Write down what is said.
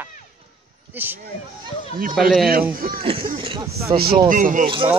Блин, сошелся.